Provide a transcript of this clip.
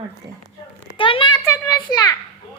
वाटते. तो नाचत बसला.